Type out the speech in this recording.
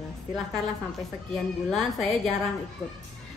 Silahkanlah sampai sekian bulan, saya jarang ikut.